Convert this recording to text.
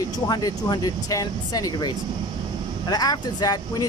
200, 210 centigrade. And after that, we need